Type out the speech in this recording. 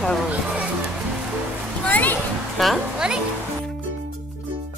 Want it? Huh? Want it?